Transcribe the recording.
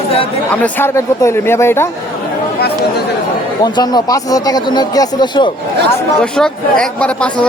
আমরা ছাড়বেন কত হইলে মিয়া ভাই এটা? 55, 5,000 টাকার জন্য কি আছে দর্শক? দর্শক একবারে 5,000।